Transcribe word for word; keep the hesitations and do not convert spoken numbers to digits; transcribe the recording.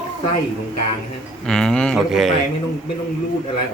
ไส้อยู่ตรงกลางนะฮะ อืมโอเค ไปไม่ต้องไม่ต้องรูดอะไร